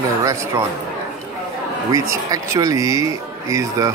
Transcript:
A restaurant, which actually is the